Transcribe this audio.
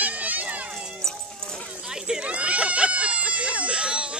I hit her.